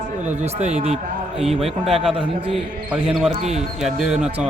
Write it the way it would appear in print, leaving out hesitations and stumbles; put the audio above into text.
చూస్తే ఇది ఈ వైకుంఠ ఏకాదశి నుంచి 15 వరకు ఈ అధ్యయనోత్సవం.